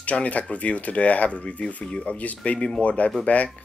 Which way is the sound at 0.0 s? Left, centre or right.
Left.